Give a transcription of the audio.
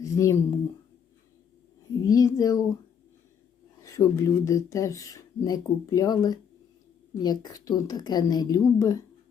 Зніму відео, щоб люди теж не купляли, як хто таке не любить.